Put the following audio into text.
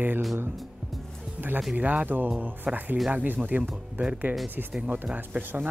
Relatividad o fragilidad al mismo tiempo, ver que existen otras personas.